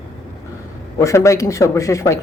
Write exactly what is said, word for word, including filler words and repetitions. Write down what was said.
Ocean Viking সর্বশেষ।